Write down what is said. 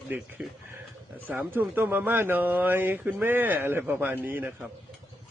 ดึกๆ 3 ทุ่มต้มมาม่าหน่อย คุณแม่อะไรประมาณนี้นะครับ